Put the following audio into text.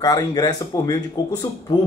Cara ingressa por meio de concurso público.